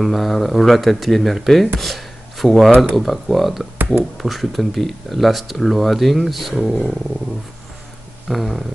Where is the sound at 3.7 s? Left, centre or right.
Right.